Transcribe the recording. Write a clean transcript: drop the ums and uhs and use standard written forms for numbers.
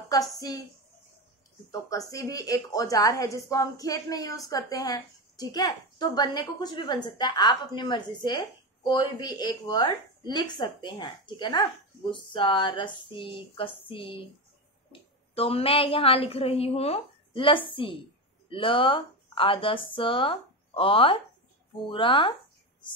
कस्सी, तो कस्सी भी एक औजार है जिसको हम खेत में यूज करते हैं, ठीक है। तो बनने को कुछ भी बन सकता है, आप अपनी मर्जी से कोई भी एक वर्ड लिख सकते हैं, ठीक है ना। गुस्सा, रस्सी, कस्सी। तो मैं यहाँ लिख रही हूँ लस्सी, ल आधा स और पूरा।